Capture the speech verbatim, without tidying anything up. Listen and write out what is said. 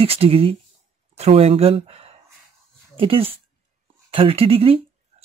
Six degree throw angle, it is thirty degree.